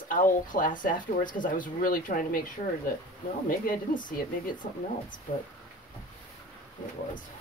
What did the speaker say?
Owl class afterwards because I was really trying to make sure that, well, maybe I didn't see it, maybe it's something else, but it was.